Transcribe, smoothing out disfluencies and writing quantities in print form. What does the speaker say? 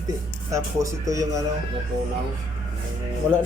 Tapos ito yung ano, Natunaw. Wala.